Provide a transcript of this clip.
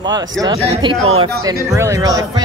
A lot of stuff, and people have been really, really friendly.